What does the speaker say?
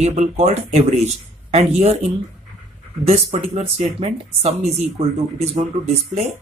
Variable called average, and here in this particular statement sum is equal to, it is going to display.